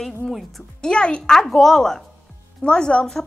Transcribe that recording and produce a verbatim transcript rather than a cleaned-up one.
Muito. E aí, a gola, nós vamos